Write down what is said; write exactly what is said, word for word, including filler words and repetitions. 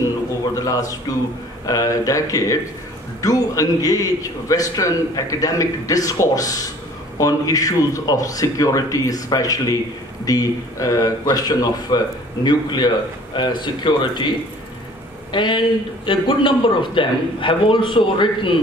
Over the last two uh, decades, do engage Western academic discourse on issues of security, especially the uh, question of uh, nuclear uh, security. And a good number of them have also written.